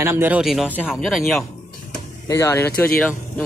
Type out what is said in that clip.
Năm nữa thôi thì nó sẽ hỏng rất là nhiều. Bây giờ thì nó chưa gì đâu.